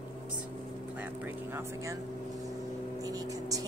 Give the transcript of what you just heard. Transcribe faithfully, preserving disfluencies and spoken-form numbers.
Oops, plant breaking off again. Any container.